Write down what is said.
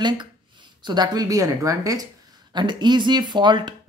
So that will be an advantage. And easy fault